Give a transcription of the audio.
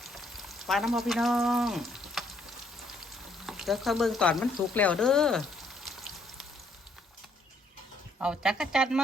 มาน้ำพอพี่น้อง เดี๋ยวค่อยเบิ่งตอนมันสุกแล้วเด้อ เอาจักจั่นมา